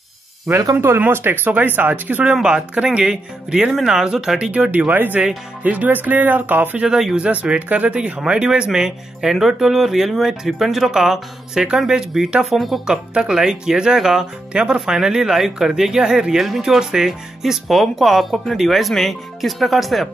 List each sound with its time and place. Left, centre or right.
0.7 s speech: right
2.4 s speech: right
4.6 s speech: right
7.2 s speech: centre
12.8 s speech: centre
14.5 s speech: right; by 20.1 s centre